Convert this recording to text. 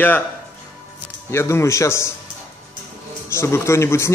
Я думаю, сейчас, чтобы кто-нибудь снял.